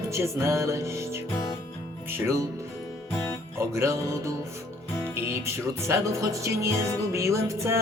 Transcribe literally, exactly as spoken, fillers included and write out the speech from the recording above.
Cię znaleźć wśród ogrodów i wśród sadów, choć cię nie zgubiłem wcale.